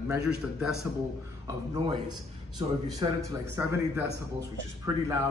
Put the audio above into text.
Measures the decibel of noise. So if you set it to like 70 decibels, which is pretty loud,